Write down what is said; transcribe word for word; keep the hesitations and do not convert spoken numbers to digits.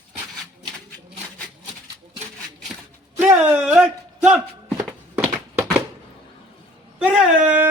Parade, thumb. Parade.